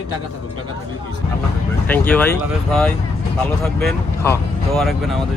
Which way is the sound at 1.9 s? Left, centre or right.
Centre.